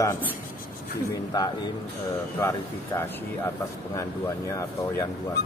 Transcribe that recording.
Dimintain klarifikasi atas pengaduannya atau yang dua.